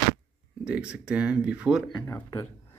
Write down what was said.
देख सकते हैं before and after.